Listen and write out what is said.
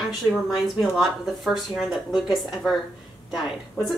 Actually reminds me a lot of the first yarn that Lucas ever dyed. Was it